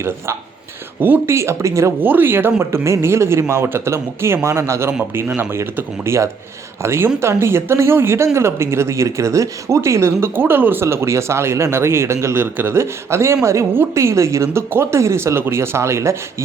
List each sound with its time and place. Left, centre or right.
0.9 s speech: right
1.4 s speech: right
2.0 s speech: right